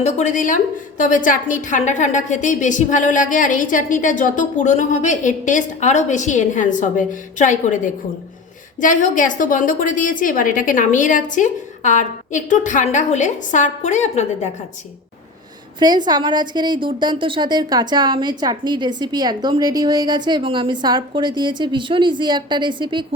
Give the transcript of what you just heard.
করে দিলাম। তবে চাটনি ঠান্ডা ঠান্ডা খেতেই বেশি ভালো লাগে, আর এই চাটনিটা যত পুরনো হবে এর টেস্ট আরও বেশি এনহ্যান্স হবে। ট্রাই করে দেখুন। যাই হোক, গ্যাস তো বন্ধ করে দিয়েছি, এবার এটাকে নামিয়ে রাখছি আর একটু ঠান্ডা হলে সার্ভ করে আপনাদের দেখাচ্ছি। ফ্রেন্ডস, আমার আজকের এই দুর্দান্ত স্বাদের কাঁচা আমের চাটনির রেসিপি একদম রেডি হয়ে গেছে এবং আমি সার্ভ করে দিয়েছি। ভীষণ ইজি একটা রেসিপি।